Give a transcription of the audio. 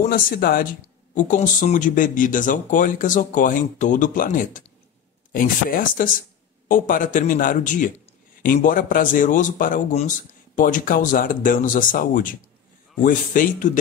Ou na cidade, o consumo de bebidas alcoólicas ocorre em todo o planeta. Em festas ou para terminar o dia. Embora prazeroso para alguns, pode causar danos à saúde. O efeito.